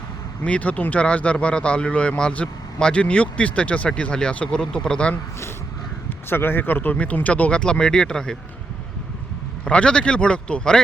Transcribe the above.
मी इथं तुमच्या राजदरबारात आलेलो आहे, माझी नियुक्तीच त्याच्यासाठी झाली, असं करून तो प्रधान सगळं हे करतो. मी तुमच्या दोघातला मेडिएटर आहे. राजा देखील भडकतो, अरे.